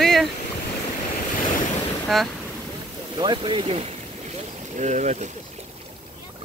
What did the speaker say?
А? Давай поедем в этот.